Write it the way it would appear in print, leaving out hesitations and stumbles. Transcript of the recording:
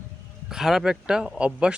খারাপ একটা অভ্যাস।